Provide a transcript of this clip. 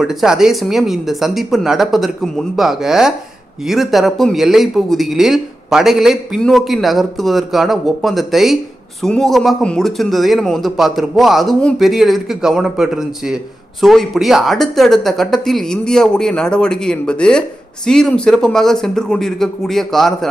அதே சமயம் இந்த சந்திப்பு நடப்பதற்கு முன்பாக இரு தரப்பும் எல்லை பகுதிகளில் படைகளை பின்னோக்கி நகர்த்துவதற்கான ஒப்பந்தத்தை சுமூகமாக முடிச்சிருந்ததையே நம்ம வந்து பார்த்துருப்போம். அதுவும் பெரிய அளவிற்கு கவனம் பெற்றிருந்துச்சு. ஸோ இப்படி அடுத்தடுத்த கட்டத்தில் இந்தியாவுடைய நடவடிக்கை என்பது சீரும் சிறப்புமாக சென்று கொண்டிருக்கக்கூடிய காரணத்தினால.